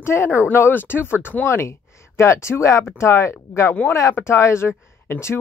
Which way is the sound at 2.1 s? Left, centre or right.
Left.